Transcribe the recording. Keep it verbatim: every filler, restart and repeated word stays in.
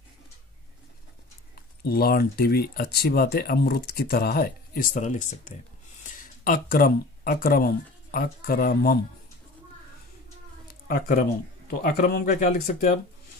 लांटिवी अच्छी बातें अमृत की तरह है, इस तरह लिख सकते हैं। अक्रम, अक्रमम, अक्रमम, अक्रमम, तो अक्रमम का क्या लिख सकते हैं आप?